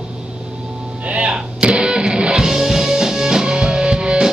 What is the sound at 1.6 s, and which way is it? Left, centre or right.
Music, right.